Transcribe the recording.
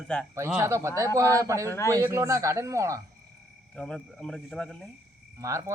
પૈસા તો બધાય પોહે, પણ એવું કોઈ એકલો ના કાઢે ને મોણા. તો અમરજી તમારે નહીં. માર.